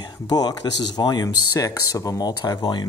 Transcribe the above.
Book, this is volume 6 of a multi-volume